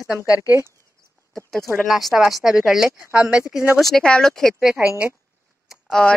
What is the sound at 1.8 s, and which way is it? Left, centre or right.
Speech, centre.